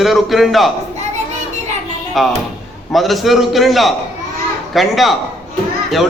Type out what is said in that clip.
റുക്കിനുണ്ടോ? ആ, മദ്രസ റുക്കിനുണ്ടോ? കണ്ട? എവിടെ?